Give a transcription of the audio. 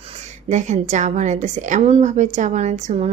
দেখেন চা বানাইতেছে, এমনভাবে চা বানাইতেছে মনে।